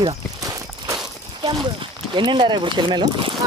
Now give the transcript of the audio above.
ఎన్ని ఉండారా ఇప్పుడు చెలిమేలు?